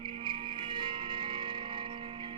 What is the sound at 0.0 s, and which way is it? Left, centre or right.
Music, right.